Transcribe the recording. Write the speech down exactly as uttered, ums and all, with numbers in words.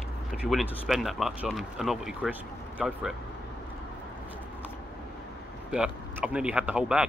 If you're willing to spend that much on a novelty crisp, go for it. But I've nearly had the whole bag.